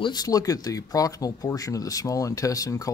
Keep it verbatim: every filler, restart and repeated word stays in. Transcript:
Let's look at the proximal portion of the small intestine called